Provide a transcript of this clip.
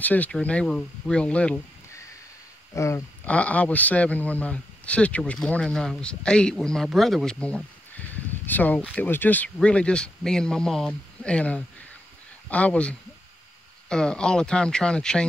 Sister, and they were real little. I was 7 when my sister was born, and I was 8 when my brother was born. So it was just really just me and my mom, and I was all the time trying to change.